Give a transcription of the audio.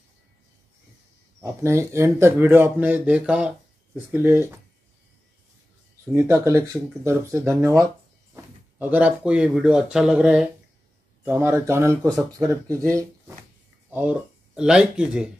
आपने एंड तक वीडियो आपने देखा, इसके लिए सुनीता कलेक्शन की तरफ से धन्यवाद। अगर आपको ये वीडियो अच्छा लग रहा है तो हमारे चैनल को सब्सक्राइब कीजिए और लाइक कीजिए।